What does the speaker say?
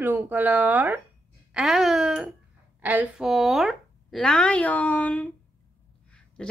Blue color. L. L for lion.